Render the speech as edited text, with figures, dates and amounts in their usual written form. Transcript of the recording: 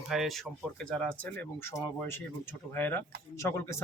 ভাইয়ের সম্পর্কে যারা আছেন এবং সমবয়সী এবং ছোট ভাইয়েরা সকলকে।